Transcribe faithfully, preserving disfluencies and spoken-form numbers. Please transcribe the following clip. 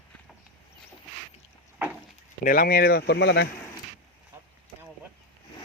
เดี๋ยวรับไงเลยตัวคนมาแล้วนะ ยังบ่หมด